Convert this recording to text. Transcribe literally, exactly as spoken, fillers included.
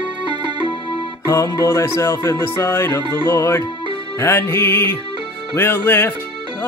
Humble thyself in the sight of the Lord, and he will lift